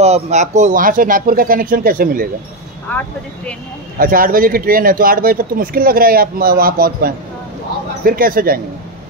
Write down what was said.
आपको वहाँ से नागपुर का कनेक्शन कैसे मिलेगा? 8 बजे ट्रेन है। अच्छा, 8 बजे की ट्रेन है, तो 8 बजे तक तो मुश्किल लग रहा है आप वहाँ पहुँच पाएँ, फिर कैसे जाएंगे?